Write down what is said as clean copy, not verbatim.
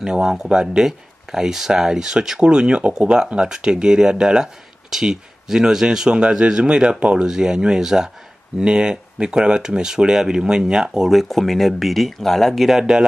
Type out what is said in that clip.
Newankubadde Kayisaali. So kikulu nnyo okuba nga tutegeerera ddala nti zino z'ensonga ze zimu era Pawulo ze yanyweza ne Bikolwa Batume essuula ya 24 olw'e12 ng'alagira ddala.